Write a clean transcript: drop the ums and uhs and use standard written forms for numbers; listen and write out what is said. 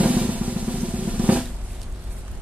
(no speech)